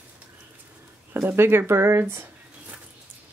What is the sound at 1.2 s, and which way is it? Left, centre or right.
Speech, right.